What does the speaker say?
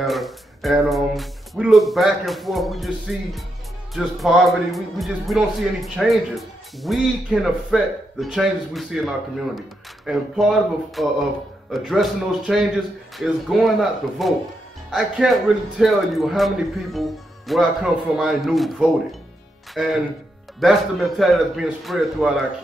And we look back and forth, we just see just poverty. We don't see any changes. We can affect the changes we see in our community. And part of addressing those changes is going out to vote. I can't really tell you how many people where I come from I knew voted. And that's the mentality that's being spread throughout our